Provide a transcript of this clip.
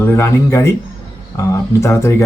Running গাড়ি, আপনি তাড়াতাড়ি।